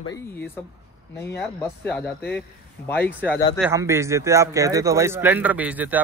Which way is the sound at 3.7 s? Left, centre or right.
Centre.